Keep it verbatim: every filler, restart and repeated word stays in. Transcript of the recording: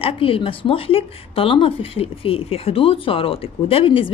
الأكل المسموح لك طالما في خل... في في حدود سعراتك، وده بالنسبة.